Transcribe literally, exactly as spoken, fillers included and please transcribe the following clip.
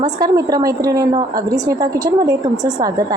नमस्कार मित्रमैत्रिणींनो, अग्रिस्मिता किचनमध्ये तुमचं स्वागत आहे.